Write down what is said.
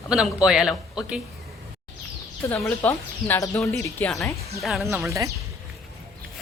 അപ്പോൾ നമുക്ക് പോയാലോ? ഓക്കെ, അപ്പോൾ നമ്മളിപ്പോൾ നടന്നുകൊണ്ടിരിക്കുകയാണ്. ഇതാണ് നമ്മളുടെ.